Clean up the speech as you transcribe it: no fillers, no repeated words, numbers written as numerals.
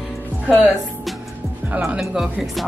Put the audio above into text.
Cause, hold on, let me go over here so